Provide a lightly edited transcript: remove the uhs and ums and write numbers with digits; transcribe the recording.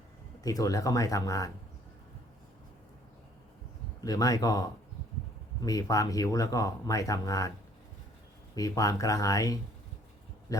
ที่สุดแล้วก็ไม่ทำงาน หรือไม่ก็ มีความหิวแล้วก็ไม่ทำงาน มีความกระหาย